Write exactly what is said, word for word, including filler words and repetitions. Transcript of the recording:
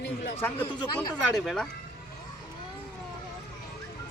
सांग, तुझं कोणतं झाड आहे बेटा?